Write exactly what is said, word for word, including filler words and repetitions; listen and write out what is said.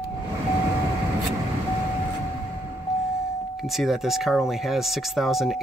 You can see that this car only has six thousand